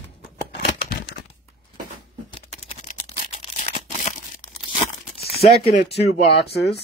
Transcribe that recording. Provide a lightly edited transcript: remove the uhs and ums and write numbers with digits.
Second of two boxes.